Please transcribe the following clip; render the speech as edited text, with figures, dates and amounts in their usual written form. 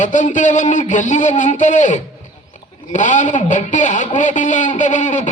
ಸ್ವಾತಂತ್ರ್ಯವನ್ನು ಗೆಲ್ಲಿದ ನಂತರ ನಾನು ಬಟ್ಟೆ ಹಾಕುವುದಿಲ್ಲ ಅಂತ ಒಂದು.